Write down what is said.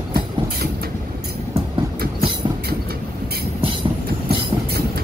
(no speech)